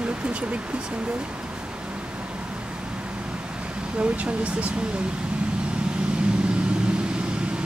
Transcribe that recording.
You pinch a big piece and go. Now which one is this one then?